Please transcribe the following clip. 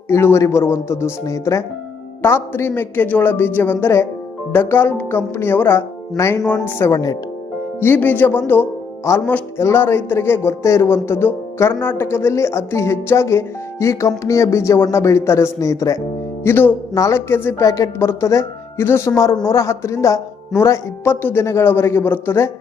ಇಳುವರಿ ಬರುವಂಥದ್ದು ಸ್ನೇಹಿತರೆ. ಟಾಪ್ 3 ಮೆಕ್ಕೆಜೋಳ ಬೀಜವೆಂದರೆ ಡಕಾಲ್ಬ್ ಕಂಪನಿಯವರ 9178. ಈ ಬೀಜ ಬಂದು ಆಲ್ಮೋಸ್ಟ್ ಎಲ್ಲ ರೈತರಿಗೆ ಗೊತ್ತೇ ಇರುವಂಥದ್ದು. ಕರ್ನಾಟಕದಲ್ಲಿ ಅತಿ ಹೆಚ್ಚಾಗಿ ಈ ಕಂಪನಿಯ ಬೀಜವನ್ನು ಬೆಳೀತಾರೆ ಸ್ನೇಹಿತರೆ. ಇದು 4 ಕೆಜಿ ಪ್ಯಾಕೆಟ್ ಬರುತ್ತದೆ. ಇದು ಸುಮಾರು 110ರಿಂದ 120 ದಿನಗಳವರೆಗೆ ಬರುತ್ತದೆ.